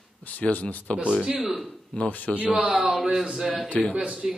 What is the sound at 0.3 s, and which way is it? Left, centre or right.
Speech, left.